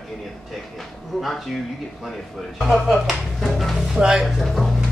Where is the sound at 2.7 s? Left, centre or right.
Centre.